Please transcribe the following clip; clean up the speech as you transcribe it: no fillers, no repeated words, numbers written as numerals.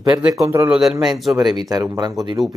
Perde il controllo del mezzo per evitare un branco di lupi.